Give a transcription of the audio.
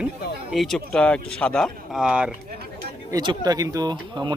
এই চোখটা একটু সাদা, আর এই চোখটা কিন্তু।